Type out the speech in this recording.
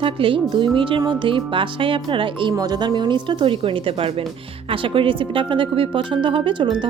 থাকলেই 2 মিনিটের মধ্যেই বাসায় আপনারা এই মজাদার মেয়োনিজটা তৈরি করে নিতে পারবেন। আশা করি রেসিপিটা আপনাদের খুবই পছন্দ হবে। চলুন।